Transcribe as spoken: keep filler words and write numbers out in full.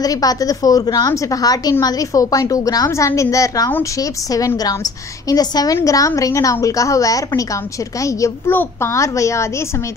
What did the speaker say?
மாதிரி பார்த்தது four grams, இப்போ ஹார்டின் மாதிரி four point two grams and இந்த round shape seven grams. இந்த செவன் கிராம் ரிங்கை நான் உங்களுக்காக வேர் பண்ணி காமிச்சிருக்கேன். எவ்வளோ பார்வையாக அதே சமயத்தில்.